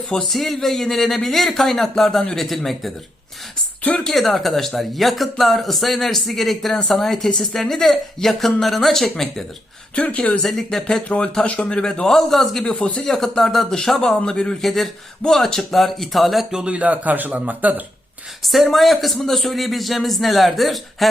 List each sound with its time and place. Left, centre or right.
0.1 s speech: centre
3.9 s speech: centre
9.9 s speech: left
10.4 s speech: centre
11.1 s speech: left
12.0 s speech: centre
12.6 s speech: centre
13.1 s speech: centre
14.6 s speech: centre
16.5 s speech: centre
16.7 s speech: right
18.4 s speech: centre